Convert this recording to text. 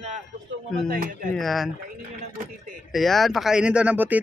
Gustong mamatay agad. Ayan. Kainin nyo ng butite. Ayan, pakainin daw ng butite.